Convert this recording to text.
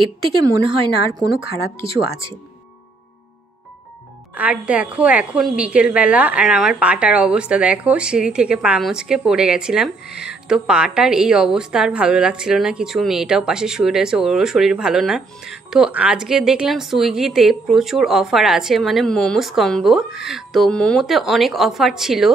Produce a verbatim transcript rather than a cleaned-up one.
এর থেকে মনে হয় না আর কোনো খারাপ কিছু আছে। আর দেখো এখন বিকেলবেলা, আর আমার পাটার অবস্থা দেখো, সিঁড়ি থেকে পা মচকে পড়ে গেছিলাম। তো পাটার এই অবস্থা আর ভালো লাগছিল না কিছু, মেয়েটাও পাশে শুয়ে রয়েছে, ওরও শরীর ভালো না। তো আজকে দেখলাম সুইগিতে প্রচুর অফার আছে, মানে মোমোস কম্বো। তো মোমোতে অনেক অফার ছিল।